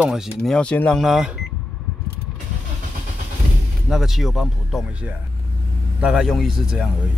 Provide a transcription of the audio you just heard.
动的是你要先让它那个汽油泵浦动一下，大概用意是这样而已。